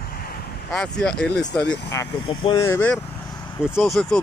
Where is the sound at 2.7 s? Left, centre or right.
Centre.